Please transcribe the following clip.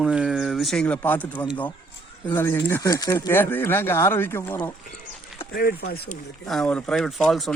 விஷயங்களை பார்த்துட்டு வந்தோம். இருந்தாலும் எங்கள் வேலையை நாங்கள் ஆரம்பிக்க போகிறோம். பிரைவேட் ஃபால்ஸ் ஒன்று இருக்கு. ஒரு ப்ரைவேட் ஃபால்ஸ்.